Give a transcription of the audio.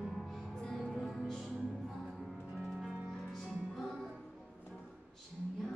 在远书房，星光闪耀。